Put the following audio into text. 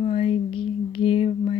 I gave my.